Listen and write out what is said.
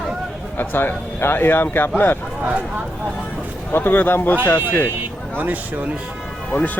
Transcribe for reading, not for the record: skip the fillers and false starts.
আচ্ছা, এই আম কি আপনার? কত করে দাম বলছে আজকে? 1900, 1900। 1900।